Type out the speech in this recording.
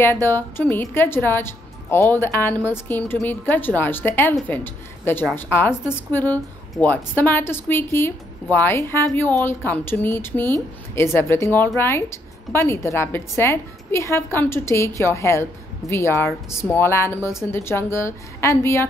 Together to meet Gajaraj. All the animals came to meet Gajaraj the elephant. Gajaraj asked the squirrel, "What's the matter, Squeaky? Why have you all come to meet me? Is everything all right?" Bunny the rabbit said, "We have come to take your help. We are small animals in the jungle and we are